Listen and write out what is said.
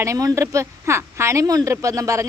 Honeymoon trip, honeymoon trip എന്നും പറഞ്ഞ്.